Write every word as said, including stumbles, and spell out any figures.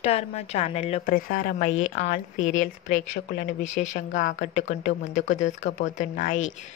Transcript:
Star మా ఛానల్లో ప్రసారమయ్యే ఆల్ సీరియల్స్ ప్రేక్షకులను విశేషంగా ఆకట్టుకుంటూ ముందుకు దూసుకుపోతున్నాయి.